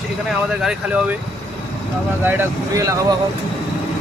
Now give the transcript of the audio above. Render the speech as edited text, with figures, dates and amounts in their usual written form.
এখানে আমাদের গাড়ি খালি হবে, আমরা গাড়িটা ঘুরিয়ে লাগাবো এখন।